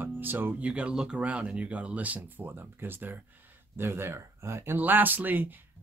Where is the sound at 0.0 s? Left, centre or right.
Right.